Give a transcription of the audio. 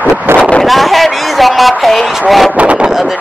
And I had these on my page where I went the other